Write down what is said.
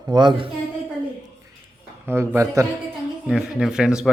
ಹೋಗಿ ಹೋಗಿ, ಬರ್ತಾರೆ ನಿಮ್ಮ ಫ್ರೆಂಡ್ಸ್.